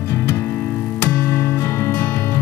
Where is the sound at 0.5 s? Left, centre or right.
Centre.